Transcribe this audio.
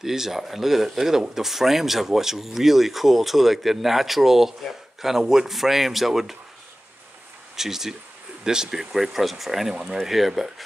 These are, and look at that, look at the frames of what's really cool too, like the natural kind of wood frames that would, geez, this would be a great present for anyone right here, but.